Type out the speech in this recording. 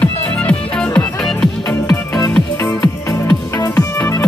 (no speech)